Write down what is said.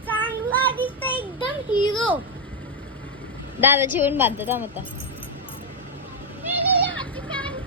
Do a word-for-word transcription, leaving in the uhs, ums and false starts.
चांगला दिसतोय एकदम हिरो. दादा जेवण बांधतो थांब आता.